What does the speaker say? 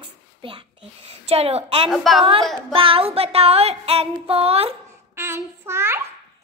पे आते हैं। चलो, एन फॉर बाहू बताओ, N for. N for.